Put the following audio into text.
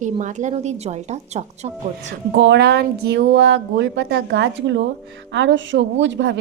এই মাতলা নদীর জলটা চকচক করছে। গরান, গেওয়া, গোলপাতা গাছগুলো আরও সবুজভাবে।